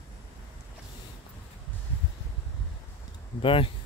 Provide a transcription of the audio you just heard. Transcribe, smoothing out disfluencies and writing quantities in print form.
Да.